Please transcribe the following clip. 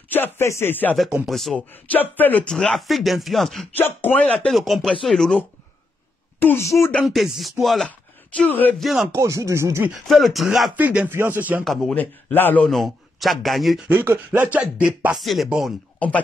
Tu as fait ça ici avec Compressor. Tu as fait le trafic d'influence. Tu as coigné la tête de Compressor et Lolo. Toujours dans tes histoires là. Tu reviens encore au jour d'aujourd'hui. Fais le trafic d'influence sur un Camerounais. Là alors non. Tu as gagné. Là, tu as dépassé les bornes. On va